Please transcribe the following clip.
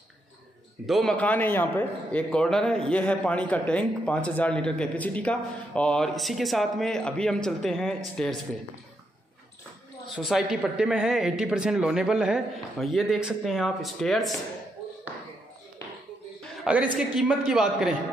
दो मकान है यहाँ पे, एक कॉर्नर है, ये है पानी का tank 5000 litre capacity का। और इसी के साथ में अभी हम चलते हैं स्टेयर्स पे। सोसाइटी पट्टे में है, 80% लोनेबल है। और ये देख सकते हैं आप स्टेयर्स। अगर इसकी कीमत की बात करें।